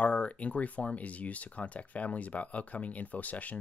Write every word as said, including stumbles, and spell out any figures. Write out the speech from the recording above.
Our inquiry form is used to contact families about upcoming info sessions.